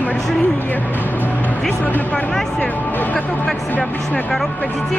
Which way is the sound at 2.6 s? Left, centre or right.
Left.